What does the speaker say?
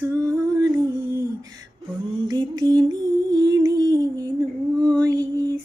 పొంది తిని నేను.